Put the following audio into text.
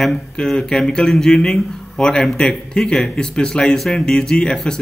Chemical engineering और MTech, ठीक है, स्पेशलाइजेशन DGFS।